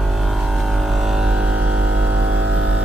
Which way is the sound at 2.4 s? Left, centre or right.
Right.